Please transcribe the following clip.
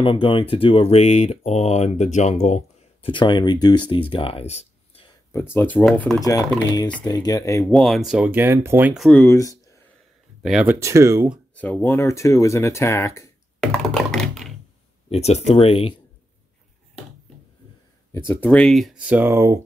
I'm going to do a raid on the jungle to try and reduce these guys. But let's roll for the Japanese. They get a 1. So again, point cruise. They have a 2. So 1 or 2 is an attack. It's a 3. It's a 3. So